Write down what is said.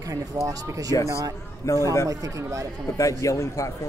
Kind of lost because you're not calmly thinking about it from But that yelling platform.